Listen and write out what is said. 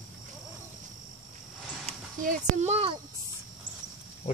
Here's some moss.